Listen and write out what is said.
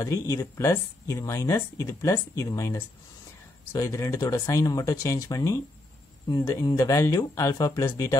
இது ப்ளஸ், இது மைனஸ், இது ப்ளஸ், இது மைனஸ். ஸோ இது ரெண்டுத்தோட சைனை மட்டும் சேஞ்ச் பண்ணி இந்த value alpha plus beta.